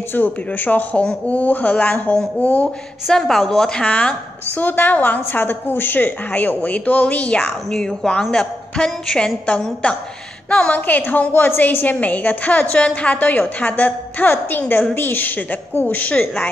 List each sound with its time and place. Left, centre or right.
0.1 s a woman's voice: left
3.1 s a woman's voice: centre
3.8 s a woman's voice: left
7.7 s a woman's voice: centre
9.5 s a woman's voice: left